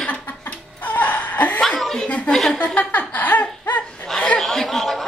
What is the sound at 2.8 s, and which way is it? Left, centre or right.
Laughter, left.